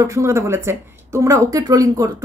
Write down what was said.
সুন্দর কথা বলেছে, তোমরা ওকে ট্রোলিং।